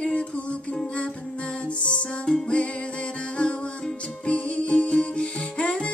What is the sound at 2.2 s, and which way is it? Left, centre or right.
Music, left.